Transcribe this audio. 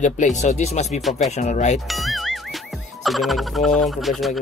The place. So this must be professional, right? Studio microphone, professional.